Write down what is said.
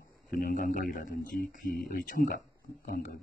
균형 감각이라든지 귀의 청각 감각.